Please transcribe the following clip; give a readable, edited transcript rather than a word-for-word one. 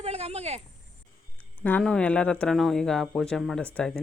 ನಾನು ಎಲ್ಲರ ಹತ್ರನೂ ಈಗ ಪೂಜೆ ಮಾಡಿಸ್ತಾ ಇದ್ದೀನಿ.